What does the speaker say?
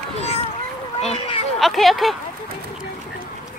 嗯，OK。